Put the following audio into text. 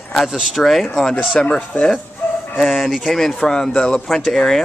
As a stray on December 5th, and he came in from the La Puente area.